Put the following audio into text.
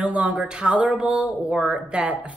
No longer tolerable, or that